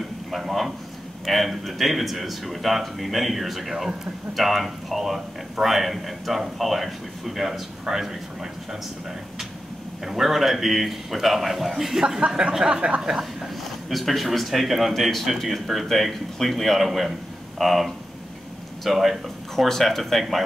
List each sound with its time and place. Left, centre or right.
0.3 s speech: centre
10.0 s speech: centre
12.3 s a sound: centre
13.2 s speech: centre